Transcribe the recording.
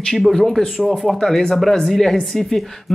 Curitiba, João Pessoa, Fortaleza, Brasília, Recife,